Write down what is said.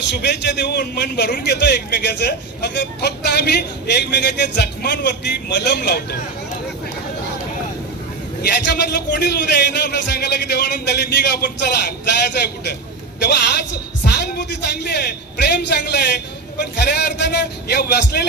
शुभेच्छा देऊन मन भरून घेतो एकमेकाचं. फक्त आम्ही एकमेकाच्या जखमांवरती मलम लावतो. याच्यामधलं कोणीच उद्या येणार ना सांगायला की देवानंद झाले, निघ आपण, चला जायचं आहे कुठं. तेव्हा आज सहानुभूती चांगली आहे, प्रेम चांगलं आहे, पण खऱ्या अर्थानं या बसलेल्या.